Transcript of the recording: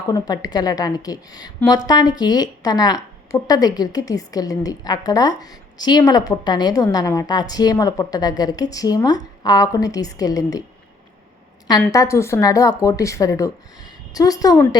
ఆకును పట్టుకెళ్ళటానికి. మొత్తానికి తన పుట్ట దగ్గరికి తీసుకెళ్ళింది. అక్కడ చీమల పుట్ట అనేది ఉందన్నమాట. ఆ చీమల పుట్ట దగ్గరికి చీమ ఆకుని తీసుకెళ్ళింది. అంతా చూస్తున్నాడు ఆ కోటీశ్వరుడు. చూస్తూ ఉంటే.